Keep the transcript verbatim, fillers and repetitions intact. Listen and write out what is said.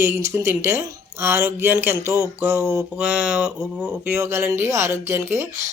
వేగించుకుని తింటే ఆరోగ్యానికి ఎంతో ఉప ఉప ఉపయోగాలండి ఆరోగ్యానికి.